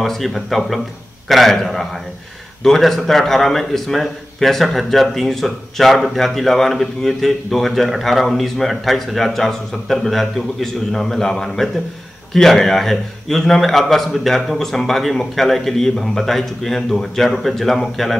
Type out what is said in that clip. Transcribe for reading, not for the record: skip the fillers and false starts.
आवासीय भत्ता उपलब्ध कराया जा रहा है। 2017-18 में इसमें 65,304 विद्यार्थी लाभान्वित हुए थे। 2018-19 में 28,470 विद्यार्थियों को इस योजना में लाभान्वित किया गया है। योजना में आदिवासी विद्यार्थियों को संभागीय मुख्यालय के लिए हम बता ही चुके हैं 2000 रुपये, जिला मुख्यालय।